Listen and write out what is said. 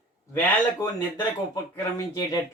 వేళకు నిద్రకు ఉపక్రమించేటట్లు.